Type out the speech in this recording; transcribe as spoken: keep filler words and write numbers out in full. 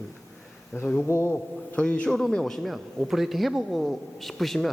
그래서 요거 저희 쇼룸에 오시면 operating 해보고 싶으시면.